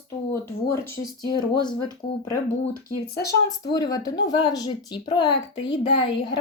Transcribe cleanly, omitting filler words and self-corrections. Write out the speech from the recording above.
Творчості, розвитку, прибутків. Це шанс створювати нове в житті, проекти, ідеї,